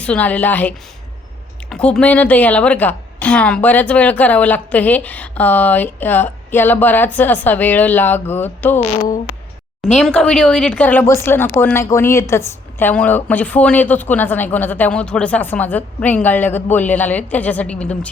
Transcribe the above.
दिसून आलेलं आहे. खूप मेहनत आहे ह्याला बरं का. बऱ्याच वेळ करावं लागतं हे. याला बराच असा वेळ लागतो. नेमका व्हिडिओ एडिट करायला बसलं ना, कोण नाही कोणी येतच, त्यामुळं म्हणजे फोन येतोच कोणाचा नाही कोणाचा, त्यामुळं थोडंसं असं माझं रेंगाळल्यागत बोललेलं आलं, त्याच्यासाठी मी तुमची.